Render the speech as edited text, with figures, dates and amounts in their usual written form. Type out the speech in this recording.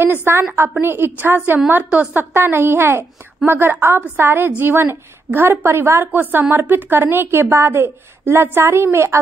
इंसान अपनी इच्छा से मर तो सकता नहीं है, मगर अब सारे जीवन घर परिवार को समर्पित करने के बाद लाचारी में।